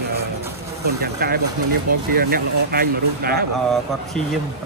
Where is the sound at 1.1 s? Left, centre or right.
Right.